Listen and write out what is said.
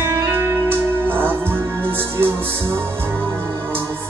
I've witnessed your suffering.